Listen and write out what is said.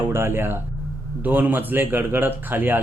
उडाल्या. दोन मजले गडगडत खाली आल्या.